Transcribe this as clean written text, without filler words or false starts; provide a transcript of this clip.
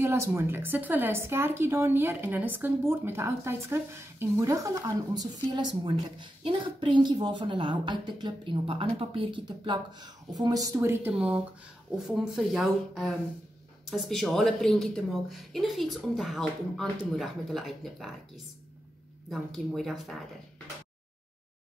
As moontlik. Sit vir hulle 'n skertjie daar neer en dan 'n skinkbord met 'n ou tydskrif en moedig hulle aan om soveel as moontlik enige prentjie waarvan hulle hou uit te klip en op 'n ander papiertjie te plak of om 'n storie te maak of om vir jou 'n spesiale prentjie te maak, enigiets om te help om aan te moedig met hulle uitknipwerkies. Dankie, mooi dag verder.